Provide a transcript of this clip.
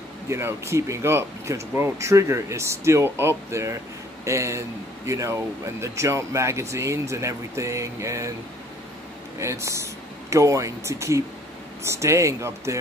You know, keeping up, because World Trigger is still up there, and, you know, and the Jump magazines and everything, and it's going to keep staying up there.